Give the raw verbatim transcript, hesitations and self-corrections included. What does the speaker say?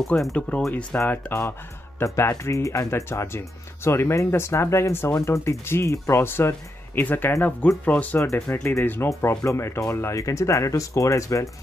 Poco M two Pro is that uh, the battery and the charging. So remaining the Snapdragon seven twenty G processor is a kind of good processor. Definitely there is no problem at all. Uh, you can see the AnTuTu score as well.